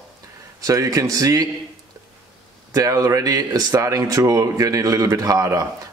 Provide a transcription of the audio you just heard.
So you can see they're already starting to get a little bit harder.